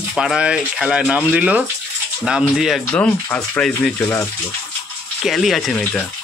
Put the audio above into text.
পাড়ায় খেলায় নাম দিল, নাম দিয়ে একদম ফার্স্ট প্রাইজ নিয়ে চলে আসলো। ক্যালি আছে মেয়েটা।